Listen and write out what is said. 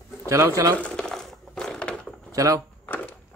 चलाओ चलाओ चलाओ।